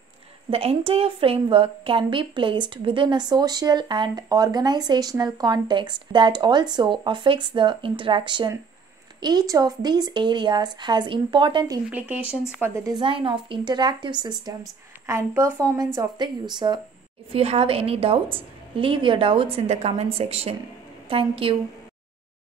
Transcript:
The entire framework can be placed within a social and organizational context that also affects the interaction. Each of these areas has important implications for the design of interactive systems and performance of the user. If you have any doubts, leave your doubts in the comment section. Thank you.